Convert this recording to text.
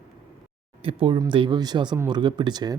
എപ്പോഴും ദൈവവിശ്വാസം മുറുകെ പിടിച്ച്.